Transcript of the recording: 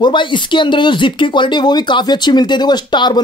और भाई इसके अंदर जो जिप की क्वालिटी वो भी काफी अच्छी मिलती है। देखो स्टार बना।